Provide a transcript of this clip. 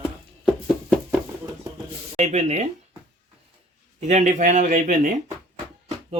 అయిపోయింది. ఇదండి ఫైనల్గా అయిపోయింది.